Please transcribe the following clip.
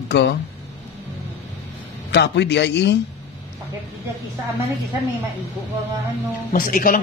Ko. Kapoy di ay eh. Sakit gid kisa ama ni kisa may maigo ka nga ano. Mas ikaw lang.